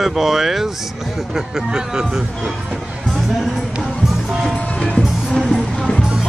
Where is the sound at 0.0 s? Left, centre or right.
Centre.